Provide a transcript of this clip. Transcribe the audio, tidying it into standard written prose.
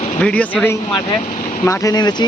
Video shooting মাঠে নেমেছি।